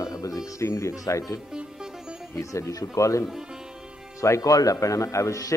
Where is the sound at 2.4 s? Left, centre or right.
Left.